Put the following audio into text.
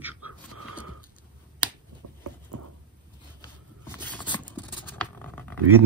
Видно.